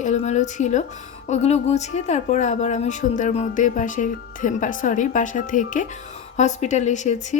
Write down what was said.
এলোমেলো ছিল, ওগুলো গুছিয়ে তারপর আবার আমি সন্ধ্যার মধ্যে বাসা থেকে হসপিটালে এসেছি।